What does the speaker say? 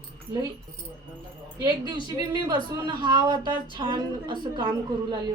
लई एक दिवशी बी मी बसून हा आता छान असं काम करू लागले.